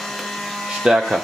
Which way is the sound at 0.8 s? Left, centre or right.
Centre.